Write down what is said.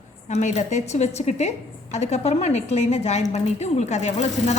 நம்ம இதை தைச்சி வச்சுக்கிட்டு அதுக்கப்புறமா நெக்லைனை ஜாயின் பண்ணிவிட்டு உங்களுக்கு அது எவ்வளோ சின்னதாக.